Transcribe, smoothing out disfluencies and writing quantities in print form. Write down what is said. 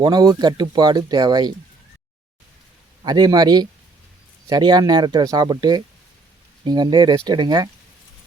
உணவு கட்டுப்பாடு தேவை. அதே மாதிரி சரியான நேரத்தில் சாப்பிட்டு நீங்கள் வந்து ரெஸ்ட் எடுங்க.